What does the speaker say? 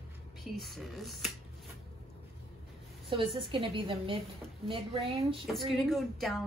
pieces. So is this going to be the mid-range? It's going to go down.